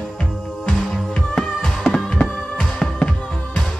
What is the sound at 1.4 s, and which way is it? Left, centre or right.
Music, centre.